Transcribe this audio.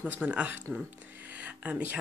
Muss man achten. Ich